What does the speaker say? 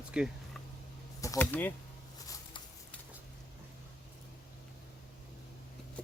Pochodni.